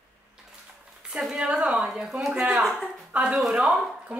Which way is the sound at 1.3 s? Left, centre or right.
Right.